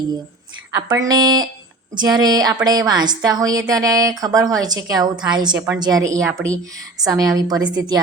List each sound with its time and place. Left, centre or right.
0.8 s a woman's voice: centre